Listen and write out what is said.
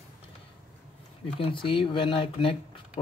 You can see when I connect